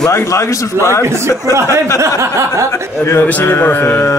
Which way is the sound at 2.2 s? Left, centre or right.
Right.